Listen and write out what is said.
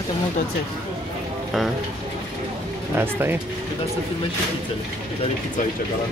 Foarte mult oțet. A. Asta e? Putea să filmezi și pizzele. Uite, are pizza aici, ca la.